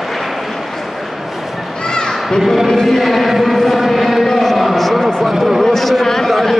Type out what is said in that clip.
Sono quattro rosse, l'Italia.